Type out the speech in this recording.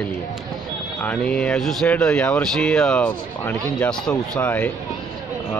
आहे आणि as you sed, यावर्षी आणखीन जास्त उत्साह आहे.